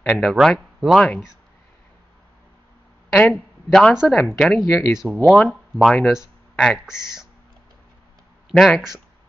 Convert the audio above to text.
and the right lines. And the answer that I'm getting here is 1 minus x. Next,